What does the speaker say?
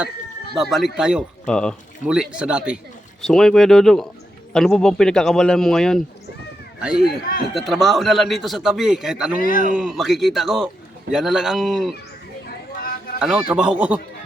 Babalik tayo Oo. muli sa dati. So ngayon, Kuya Dodong, ano po bang pinagkakabalan mo ngayon? Ay, nagtatrabaho na lang dito sa tabi. Kahit anong makikita ko, yan na lang ang trabaho ko.